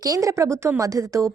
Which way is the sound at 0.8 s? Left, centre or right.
Right.